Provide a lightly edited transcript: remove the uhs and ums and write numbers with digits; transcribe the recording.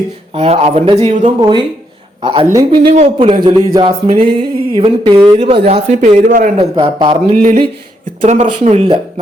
അവന്റെ ജീവിതം പോയി. അല്ലെങ്കിൽ പിന്നെ കുഴപ്പമില്ല. വെച്ചാൽ ഈ ജാസ്മിന് ഇവൻ ജാസ്മിൻ പേര് പറയേണ്ടത് പറഞ്ഞില്ലെങ്കിൽ ഇത്രയും പ്രശ്നമില്ല.